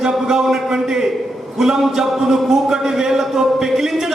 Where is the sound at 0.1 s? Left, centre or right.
Centre.